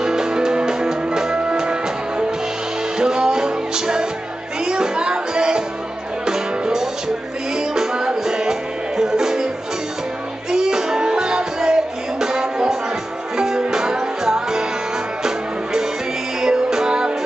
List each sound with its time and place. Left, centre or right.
0.0 s music: centre
10.5 s music: centre